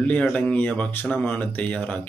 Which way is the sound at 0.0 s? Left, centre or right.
Centre.